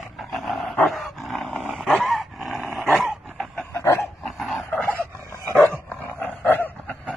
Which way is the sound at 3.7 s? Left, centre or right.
Left.